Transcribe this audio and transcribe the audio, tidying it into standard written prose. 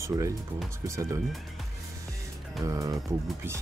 Soleil pour voir ce que ça donne. Pour que vous puissiez